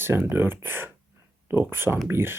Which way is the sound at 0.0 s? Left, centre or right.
Right.